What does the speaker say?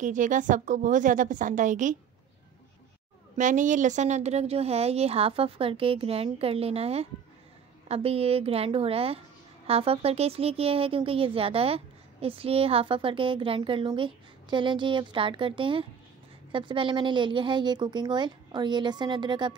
कीजिएगा, सबको बहुत ज़्यादा पसंद आएगी। मैंने ये लहसुन अदरक जो है ये हाफ़ हाफ़ करके ग्राइंड कर लेना है। अभी ये ग्राइंड हो रहा है। हाफ़ हाफ़ करके इसलिए किया है क्योंकि ये ज़्यादा है, इसलिए हाफ़ हाफ़ करके ग्राइंड कर लूँगी। चलें जी अब स्टार्ट करते हैं। सबसे पहले मैंने ले लिया है ये कुकिंग ऑयल और ये लहसुन अदरक का।